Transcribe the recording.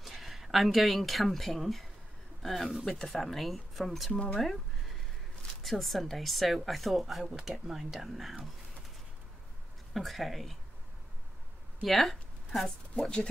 I'm going camping with the family from tomorrow till Sunday, so I thought I would get mine done now. Okay. Yeah? What do you